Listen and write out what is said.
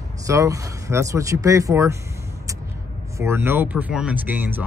So that's what you pay for no performance gains.